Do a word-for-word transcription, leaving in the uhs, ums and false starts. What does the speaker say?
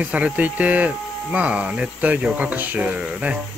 されていて、まあ熱帯魚各種ね。